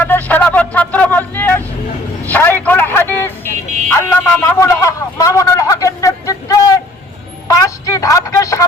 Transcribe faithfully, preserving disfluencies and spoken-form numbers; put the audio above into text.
বাংলাদেশ খেলাফত ছাত্র মজলিস শাইখুল হাদিস আল্লামা মামুল হক মামুনুল হকের নেতৃত্বে পাঁচটি ধাপকে।